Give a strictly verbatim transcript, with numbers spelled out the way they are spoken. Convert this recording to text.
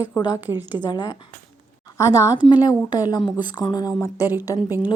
ಕೂಡ ಕೀಳ್ತಿದ್ದಾಳೆ. ಅದಾದಮೇಲೆ ಊಟ ಎಲ್ಲ ಮುಗಿಸ್ಕೊಂಡು ನಾವು ಮತ್ತೆ ರಿಟರ್ನ್ ಬೆಂಗಳೂರು.